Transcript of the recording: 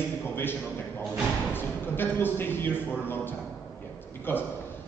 The conventional technology for silicon. That will stay here for a long time yet, because